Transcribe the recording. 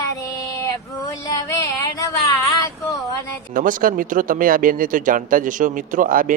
રે ભૂલ વેણવા કોણ. નમસ્કાર મિત્રો, તમે આ બેનને તો જાણતા જ હશો. મિત્રો, આ બેન.